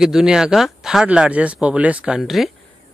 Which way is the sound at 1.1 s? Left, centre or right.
Right.